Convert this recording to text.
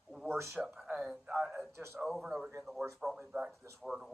Worship. And I just over and over again, the Lord's brought me back to this word.